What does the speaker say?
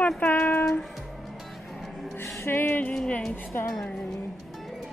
Tá cheia de gente também.